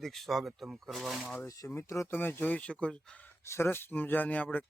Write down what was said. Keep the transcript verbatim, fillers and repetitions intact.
સ્વાગતમ કરવામાં આવે છે. મિત્રો, તમે જોઈ શકો છો, સરસ મજાની આપણે.